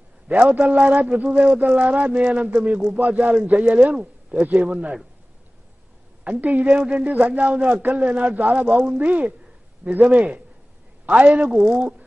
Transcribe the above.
దేవతల్లారా పితృదేవతల్లారా నేనంత మీకు ఉపాచారం చెయ్యలేను, చేసేయమన్నాడు. అంటే ఇదేమిటంటే సంధ్యావందనం అక్కర్లేనాడు, చాలా బాగుంది. నిజమే, ఆయనకు.